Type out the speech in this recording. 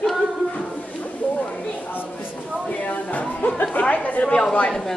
All right, let's It'll be all right in a minute.